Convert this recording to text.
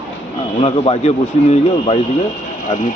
হ্যাঁ, ওনাকে বাইকে বসিয়ে নিয়ে গিয়ে ওর বাড়ি থেকে অ্যাডমিট।